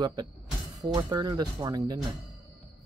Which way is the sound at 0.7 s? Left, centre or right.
Centre.